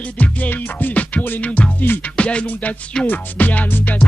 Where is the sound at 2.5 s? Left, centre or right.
Left.